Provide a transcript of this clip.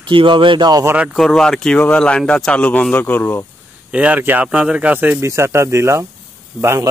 কিভাবে এটা অপারেট করব আর কিভাবে লাইনটা চালু বন্ধ করব, এই আর কি আপনাদের কাছে এই বিচারটা দিলাম। বাংলা।